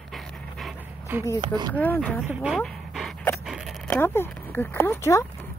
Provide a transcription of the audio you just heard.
Can you be a good girl and drop the ball? Drop it. Good girl, drop.